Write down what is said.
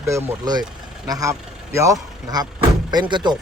เดิมหมดเลยนะครับ เดี๋ยวนะครับ เป็นกระจก